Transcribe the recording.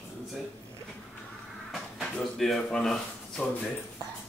You see? Just there on a Sunday.